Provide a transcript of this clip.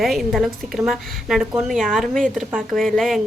இந்த அளவுக்கு சீக்கிரமாக நடக்கும்னு யாருமே எதிர்பார்க்கவே இல்லை.